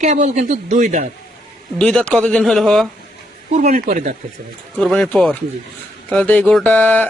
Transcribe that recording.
কেবল কিন্তু দুই দাঁত। দুই দাঁত কতদিন হলো হওয়া? কুরবানির পরে দাঁত ফেলছে ভাই। কোরবানির পর। জি। তাহলে তো এই গরুটা